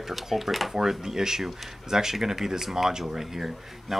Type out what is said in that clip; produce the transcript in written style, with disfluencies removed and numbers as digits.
Or culprit for the issue is actually going to be this module right here. Now